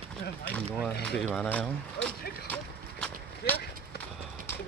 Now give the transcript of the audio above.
운동하는 사람들이 많아요.